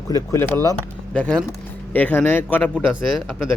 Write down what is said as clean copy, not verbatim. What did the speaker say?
খুলে খুলে ফেললাম। দেখেন এখানে কটা পুট আছে আপনি।